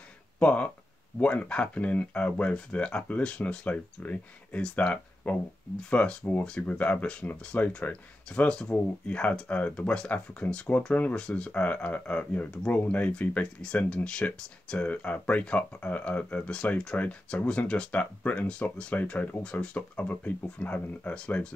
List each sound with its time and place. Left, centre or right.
0.4 s speech: centre